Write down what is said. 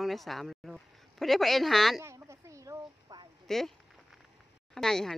ได้ 3 โล พอดีพอเอ็นหาร ใหญ่มันก็ 4 โลไป ติ ใหญ่หัน